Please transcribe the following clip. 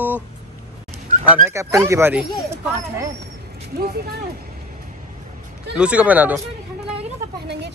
अब है कैप्टन की बारी। लूसी को पहना दो। ठंड लगेगी ना तब पहनेंगे।